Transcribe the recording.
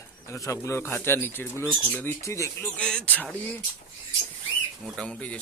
এখন সবগুলোর খাঁচা নিচেরগুলো খুলে দিচ্ছি, যেগুলোকে ছাড়িয়ে মোটামুটি যে।